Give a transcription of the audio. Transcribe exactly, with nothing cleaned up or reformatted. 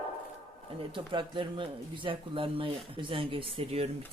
Hani topraklarımı güzel kullanmaya özen gösteriyorum.